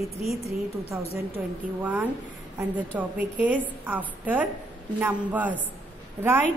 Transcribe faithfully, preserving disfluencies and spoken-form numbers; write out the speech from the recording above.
Three three two thousand twenty-one and the topic is after numbers. Write.